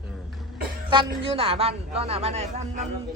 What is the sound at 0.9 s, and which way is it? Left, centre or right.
A man's voice, centre.